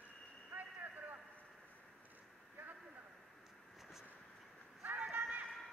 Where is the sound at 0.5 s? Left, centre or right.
Right.